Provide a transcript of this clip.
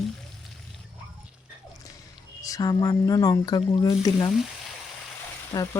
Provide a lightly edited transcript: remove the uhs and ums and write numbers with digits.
সামান্য লঙ্কা গুঁড়ো দিলাম। তারপর।